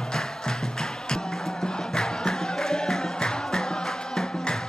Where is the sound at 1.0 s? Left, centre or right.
Centre.